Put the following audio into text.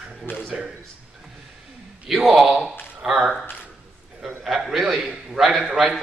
in those areas. You all are really right at the right